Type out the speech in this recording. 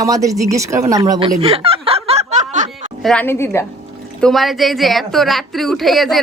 আমাদের জিজ্ঞেস করবেন, আমরা বলে দিব। রানী দিদা, তোমার যে এত রাত্রি উঠাইয়া যে।